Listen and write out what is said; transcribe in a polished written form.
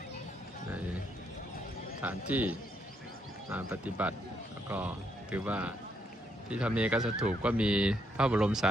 ใน สถานที่มาปฏิบัติ แล้วก็ถือว่าที่ธรรเมกสถูปก็มีพระบรมสา